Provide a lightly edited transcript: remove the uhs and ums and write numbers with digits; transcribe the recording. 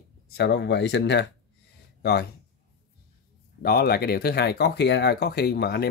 Sau đó vệ sinh ha. Rồi đó là cái điều thứ hai. Có khi mà anh em.